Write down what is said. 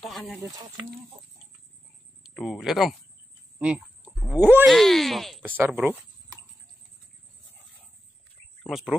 Tuh, lihat Om. Nih. Woi, besar bro. Mas bro.